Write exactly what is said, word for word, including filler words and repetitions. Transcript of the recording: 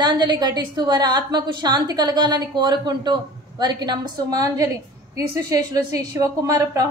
శ్రద్ధాంజలి ఘటిస్తూ వారి ఆత్మకు శాంతి కలగాలని కోరుకుంటూ వారికి నమస్సుమాంజలి. క్రీస్తుశేషులు శ్రీ శివకుమార.